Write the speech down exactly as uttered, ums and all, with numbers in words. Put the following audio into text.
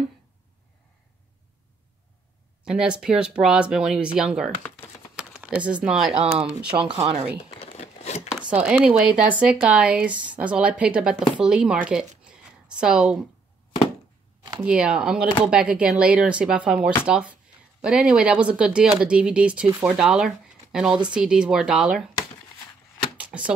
And that's Pierce Brosnan when he was younger. This is not um, Sean Connery. So anyway, that's it, guys. That's all I picked up at the flea market. So, yeah, I'm gonna go back again later and see if I find more stuff. But anyway, that was a good deal. The D V Ds, two for a dollar, and all the C Ds were a dollar. So.